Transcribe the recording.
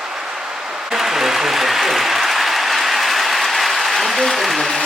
を操作しております。運転席の。